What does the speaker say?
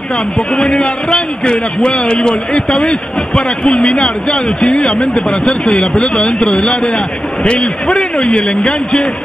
Campo, como en el arranque de la jugada del gol, esta vez para culminar ya decididamente para hacerse de la pelota dentro del área, el freno y el enganche.